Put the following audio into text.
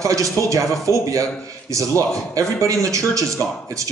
I just told you I have a phobia. He said, look, everybody in the church is gone. It's